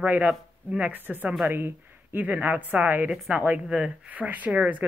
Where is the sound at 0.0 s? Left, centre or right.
Right.